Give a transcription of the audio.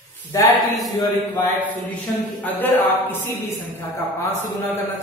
That is your required solution कि अगर आप किसी भी संख्या का 5 से गुना करना।